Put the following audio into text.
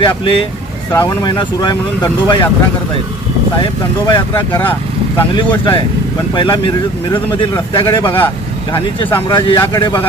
आपले श्रावण महिना सुरू आहे म्हणून दंडोबा यात्रा करत आहेत. साहेब, दंडोबा यात्रा करा, चांगली गोष्ट आहे, पण पहिला मिरजमधील रस्त्याकडे बघा, घाणीचे साम्राज्य याकडे बघा.